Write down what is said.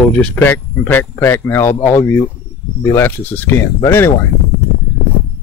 Will just peck and peck and peck, and all you be left is the skin. But anyway.